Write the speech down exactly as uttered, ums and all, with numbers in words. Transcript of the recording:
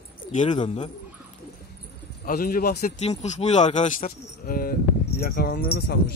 Geri döndü. Az önce bahsettiğim kuş buydu arkadaşlar. Ee, yakalandığını sanmıştım.